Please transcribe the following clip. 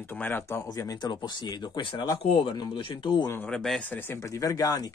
Ma in realtà ovviamente lo possiedo. Questa era la cover numero 201, dovrebbe essere sempre di Vergani.